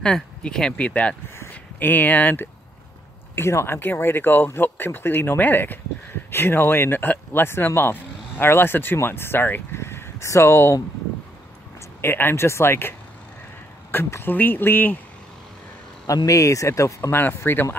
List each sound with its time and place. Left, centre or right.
0.0 s speech: centre
1.5 s speech: left
3.3 s speech: left
3.8 s speech: left
12.0 s speech: left
13.9 s speech: left
16.1 s speech: left
17.1 s speech: left